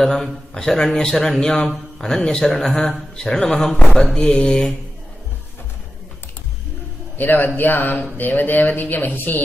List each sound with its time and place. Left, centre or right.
0.0 s a man's voice: centre
7.2 s speech: left